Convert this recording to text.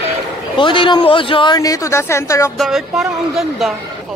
Oh, tingnan mo, oh, Journey to the Center of the Earth. Parang ang ganda.